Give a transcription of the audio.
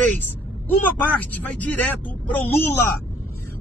Uma parte vai direto pro Lula.